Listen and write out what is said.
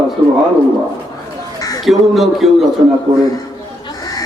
সুবহানাল্লাহ। কেউ না কেউ রচনা করেন।